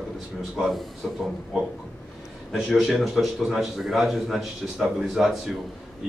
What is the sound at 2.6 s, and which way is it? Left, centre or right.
Speech, centre.